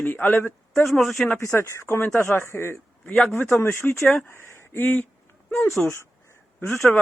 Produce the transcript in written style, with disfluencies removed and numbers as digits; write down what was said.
Ale też możecie napisać w komentarzach, jak wy to myślicie i no cóż, życzę